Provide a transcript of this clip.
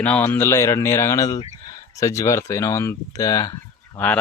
ಇನ್ನೂ ಒಂದಿಲ್ಲ ಎರಡು ನೀರು ಆಗೋಣ ಅದು ಸಜ್ಜಿ ಬರ್ತದೆ. ಇನ್ನೂ ಒಂದು ವಾರ.